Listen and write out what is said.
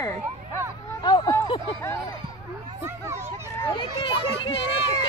Oh. Kick it, kick it.